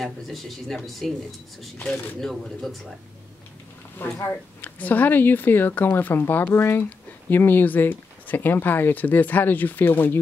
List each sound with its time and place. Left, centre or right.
0.0 s speech: centre
2.1 s speech: centre
4.0 s speech: left